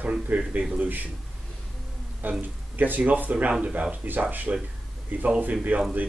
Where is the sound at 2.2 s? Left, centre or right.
Right.